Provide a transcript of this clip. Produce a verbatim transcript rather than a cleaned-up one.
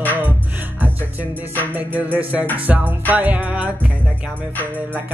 I touching this and make the sex on fire. Kinda got me feeling like.